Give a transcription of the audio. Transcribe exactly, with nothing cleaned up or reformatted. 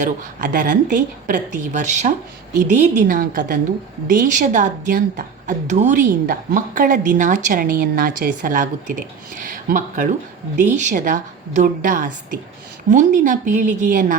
ಅದರಂತೆ ಪ್ರತಿ ವರ್ಷ ಇದೇ ದಿನಾಂಕದಂದು ದೇಶದಾದ್ಯಂತ ಅದ್ಧೂರಿಯಿಂದ ಮಕ್ಕಳ ದಿನಾಚರಣೆಯನ್ನಾಚರಿಸಲಾಗುತ್ತಿದೆ. ಮಕ್ಕಳು ದೇಶದ ದೊಡ್ಡ ಆಸ್ತಿ, ಮುಂದಿನ ಪೀಳಿಗೆಯ.